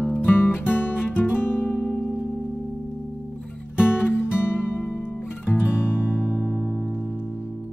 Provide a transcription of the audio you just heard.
(no speech)